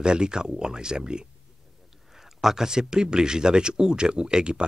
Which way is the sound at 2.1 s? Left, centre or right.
Centre.